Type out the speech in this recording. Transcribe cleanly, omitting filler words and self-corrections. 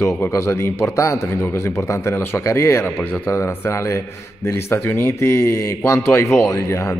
Qualcosa di importante, ha vinto qualcosa di importante nella sua carriera, palleggiatore della nazionale degli Stati Uniti. Quanto hai voglia?